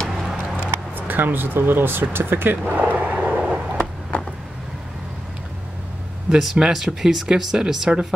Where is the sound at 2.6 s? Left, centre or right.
Right.